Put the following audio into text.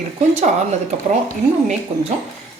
இது கொஞ்சம் ஆறுனதுக்கப்புறம் இன்னுமே கொஞ்சம்